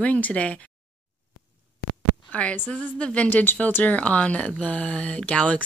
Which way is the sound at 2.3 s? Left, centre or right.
Left.